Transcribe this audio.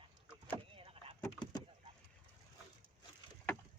อย่างนี้แล้วก็ดับ